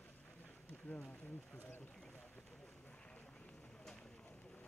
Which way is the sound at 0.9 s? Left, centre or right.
Left.